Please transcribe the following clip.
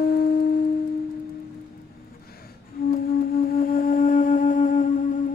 (no speech)